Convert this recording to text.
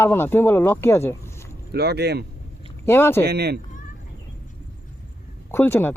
পারবো না, তুমি বলো লক কি আছে? Lock M. M আছে? N N. খুলছে না।